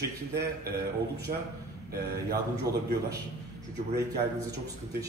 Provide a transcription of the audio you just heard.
Şekilde oldukça yardımcı olabiliyorlar. Çünkü buraya ilk geldiğinizde çok sıkıntı.